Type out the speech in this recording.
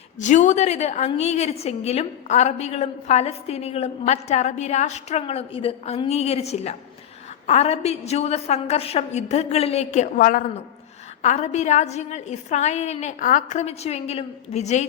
ജൂതർ ഇത് അംഗീകരിച്ചെങ്കിലും അറബികളും ഫലസ്തീനികളും മറ്ററബി രാഷ്ട്രങ്ങളും ഇത് അംഗീകരിച്ചില്ല. അറബി ജൂത സംഘർഷം യുദ്ധങ്ങളിലേക്ക് വളർന്നു. അറബി രാജ്യങ്ങൾ ഇസ്രായേലിനെ ആക്രമിച്ചുവെങ്കിലും വിജയിച്ചില്ല.